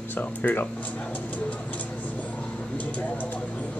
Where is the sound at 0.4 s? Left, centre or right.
Left.